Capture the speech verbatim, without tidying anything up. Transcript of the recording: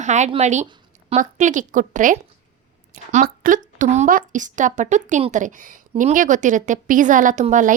Add ಮಾಡಿ ಮಕ್ಕಳಿಗೆ ಕೊಟ್ಟರೆ ಮಕ್ಕಳು ತುಂಬ ಇಷ್ಟಪಟ್ಟು ತಿಂತಾರೆ. ನಿಮಗೆ ಗೊತ್ತಿರುತ್ತೆ, ಪಿಜ್ಜಾ ಎಲ್ಲ ತುಂಬ ಲೈಟ್.